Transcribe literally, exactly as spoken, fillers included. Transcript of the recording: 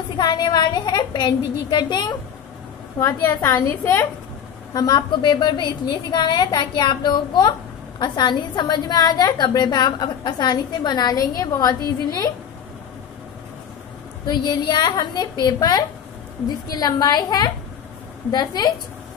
सिखाने वाले हैं पैंटी की कटिंग बहुत ही आसानी से। हम आपको पेपर पे इसलिए सिखा रहे हैं ताकि आप लोगों को आसानी से समझ में आ जाए, कपड़े पे आप आसानी से बना लेंगे बहुत इजीली। तो ये लिया है हमने पेपर जिसकी लंबाई है दस इंच।